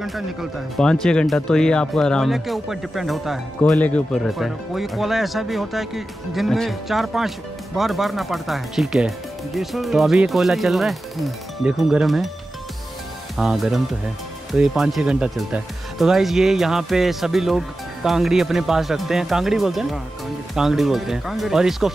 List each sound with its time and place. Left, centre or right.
0.0 s speech: centre
13.4 s speech: centre